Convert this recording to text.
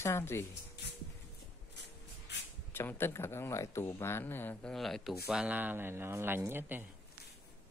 Sát gì. Trong tất cả các loại tủ bán, các loại tủ Pala này nó lành nhất này.